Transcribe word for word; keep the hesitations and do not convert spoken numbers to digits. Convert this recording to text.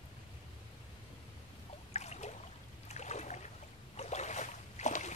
(no speech)